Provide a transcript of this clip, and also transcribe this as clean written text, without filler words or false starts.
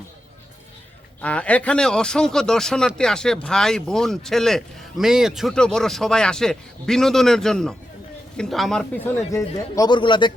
এখানে অসংখ্য দর্শনার্থী আসে, ভাই বোন ছেলে মেয়ে ছোট বড় সবাই আসে বিনোদনের জন্য। কিন্তু আমার পিছনে যে কবরগুলা দেখতে